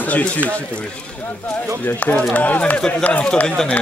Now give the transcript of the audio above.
Εσύ το έχεις. Για χέρι. Ήταν ανοιχτό, δεν ήταν.